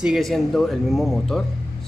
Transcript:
Sigue siendo el mismo motor.